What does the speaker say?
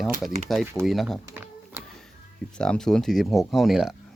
เฮาก็สิใส่ปุ๋ยนะครับ 13 0 46เฮานี่แหละ